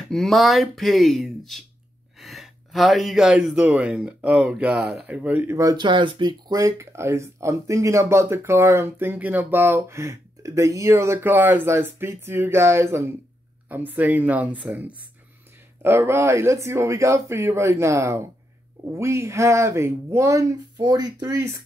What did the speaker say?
My page. How you guys doing? Oh God, if I try to speak quick, I'm thinking about the car. I'm thinking about the year of the car as I speak to you guys, and I'm saying nonsense. All right, let's see what we got for you right now. We have a 1/43.